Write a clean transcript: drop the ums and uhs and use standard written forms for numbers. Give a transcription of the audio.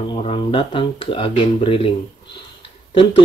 Orang datang ke agen Briling. Tentu